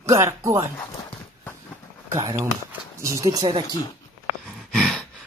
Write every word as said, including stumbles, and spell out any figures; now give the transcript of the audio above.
Cara, corre! Caramba, a gente tem que sair daqui.